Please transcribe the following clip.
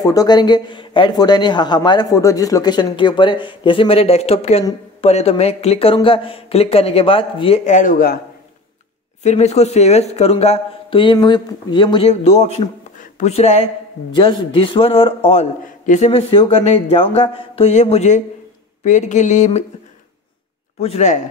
Photo करेंगे, add photo यानी हमारा फोटो जिस लोकेशन के ऊपर है, जैसे मेरे डेस्कटॉप के ऊपर है तो मैं क्लिक करूंगा, क्लिक करने के बाद ये ऐड होगा। फिर मैं इसको सेव एज करूंगा तो ये मुझे दो ऑप्शन पूछ रहा है, just this one और ऑल। जैसे मैं सेव करने जाऊंगा तो ये मुझे पेड के लिए पूछ रहा है।